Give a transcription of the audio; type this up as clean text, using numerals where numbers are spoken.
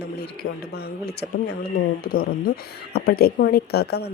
നമ്മൾ ഇരിക്കുന്നുണ്ട്. ബാങ്ക് വിളിച്ചപ്പം ഞങ്ങൾ നോമ്പ് തുറന്നു. അപ്പോഴത്തേക്കുമാണ് ഇക്കാക്ക.